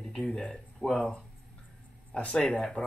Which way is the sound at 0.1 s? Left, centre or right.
Centre.